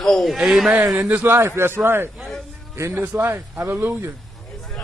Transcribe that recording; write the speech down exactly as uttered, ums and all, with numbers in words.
Amen. In this life, that's right. In this life. Hallelujah.